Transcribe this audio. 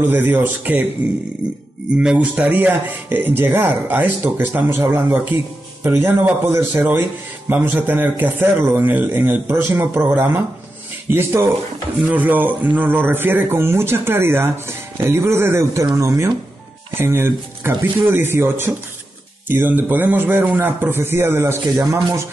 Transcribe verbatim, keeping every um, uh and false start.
De Dios, que me gustaría llegar a esto que estamos hablando aquí, pero ya no va a poder ser hoy, vamos a tener que hacerlo en el, en el próximo programa. Y esto nos lo, nos lo refiere con mucha claridad el libro de Deuteronomio, en el capítulo dieciocho, y donde podemos ver una profecía de las que llamamos